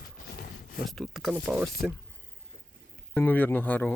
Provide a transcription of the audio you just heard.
Ось тут така на паличці. Неймовірно гарно.